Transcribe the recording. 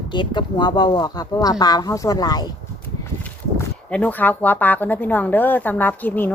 เกล็ดกับหัวบ่ออกค่ะ เพราะว่าปลาเฮาส่วนหลาย เดี๋ยวหนูขาวขัวปลาก่อนเด้อพี่น้องเด้อ สำหรับคลิปนี้